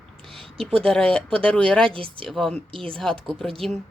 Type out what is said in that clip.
І подарує радість вам і згадку про дім.